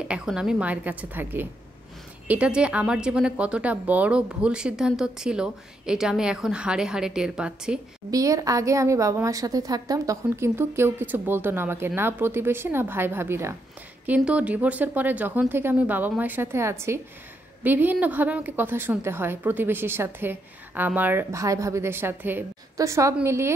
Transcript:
এখন আমি মায়ের কাছে থাকি। এটা যে আমার জীবনে কতটা বড় ভুল সিদ্ধান্ত ছিল, এটা আমি এখন হাড়ে হাড়ে টের পাচ্ছি। বিয়ের আগে আমি বাবা মার সাথে থাকতাম, তখন কিন্তু কেউ কিছু বলতো না আমাকে, না প্রতিবেশী না ভাই ভাবিরা। কিন্তু ডিভোর্সের পরে যখন থেকে আমি বাবা মায়ের সাথে আছি, বিভিন্নভাবে আমাকে কথা শুনতে হয় প্রতিবেশীর সাথে, আমার ভাই ভাবিদের সাথে। তো সব মিলিয়ে।